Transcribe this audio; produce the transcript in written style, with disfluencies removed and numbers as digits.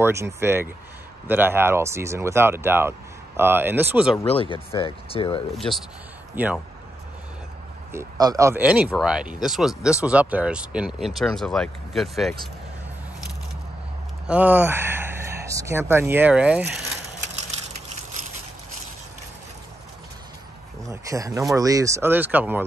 Origin fig that I had all season, without a doubt. And this was a really good fig too. It just, you know, of any variety, this was up there in terms of like good figs. Campaniere. Like, no more leaves. Oh, there's a couple more.